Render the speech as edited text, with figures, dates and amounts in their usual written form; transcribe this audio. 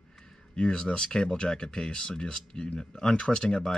use this cable jacket piece. So just untwisting it by